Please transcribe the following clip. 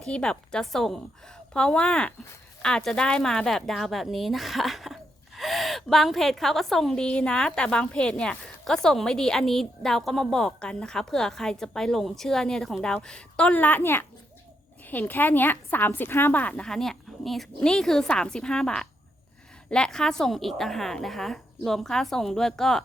ที่แบบจะส่ง เพราะว่าอาจจะได้มาแบบดาวแบบนี้นะคะ บางเพจเขาก็ส่งดีนะ แต่บางเพจเนี่ยก็ส่งไม่ดีอันนี้ดาวก็มาบอกกันนะคะเผื่อใครจะไปหลงเชื่อเนี่ยของดาวต้นละเนี่ย เห็นแค่เนี้ย35 บาทนะคะเนี่ยนี่คือ 35 บาท และค่าส่งอีกต่างหากนะคะ รวมค่าส่งด้วยก็